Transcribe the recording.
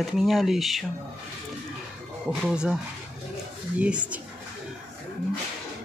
Отменяли еще. Угроза есть.